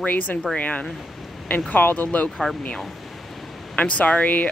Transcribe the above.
Raisin Bran and called a low-carb meal. I'm sorry.